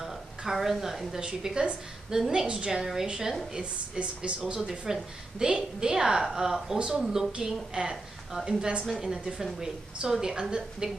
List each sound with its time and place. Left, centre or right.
0.4 s a woman's voice: centre
2.7 s a woman's voice: centre
4.0 s a woman's voice: right